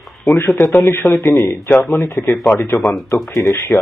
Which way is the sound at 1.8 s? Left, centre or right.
Centre.